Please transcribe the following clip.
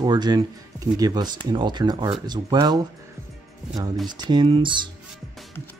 Origin can give us an alternate art as well. These tins.